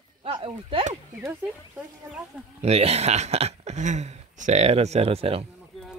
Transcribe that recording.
Ah, ¿usted? Yo sí, soy fielaza. Cero, cero, cero.